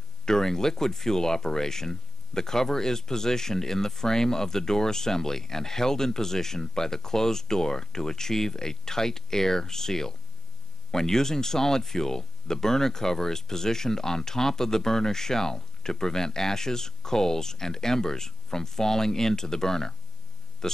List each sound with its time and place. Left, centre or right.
0.2 s speech: centre